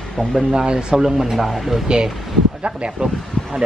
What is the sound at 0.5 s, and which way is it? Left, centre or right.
Speech, right.